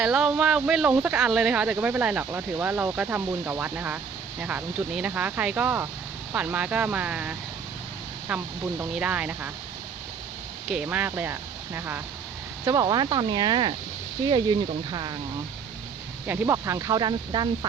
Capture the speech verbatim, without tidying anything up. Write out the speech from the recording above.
รอบมากไม่ลงสักอันเลยนะคะ แต่ก็ไม่เป็นไรหรอกเราถือว่าเราก็ทำบุญกับวัดนะคะเนี่ยค่ะ ตรงจุดนี้นะคะ ใครก็ผ่านมาก็มา ทำบุญตรงนี้ได้นะคะ เก๋มากเลยอะนะคะ จะบอกว่าตอนเนี้ยที่ยืนอยู่ตรงทาง อย่างที่บอกทางเข้าด้านด้าน